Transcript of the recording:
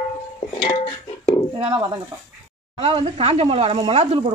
இதெல்லாம் வதங்கட்டும். நல்லா வந்து காஞ்ச மிளகா, நம்ம மிளகாத்தூள் போட.